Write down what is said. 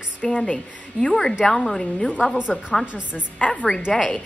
Expanding. You are downloading new levels of consciousness every day.